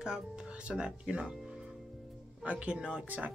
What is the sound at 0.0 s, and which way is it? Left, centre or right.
Speech, centre.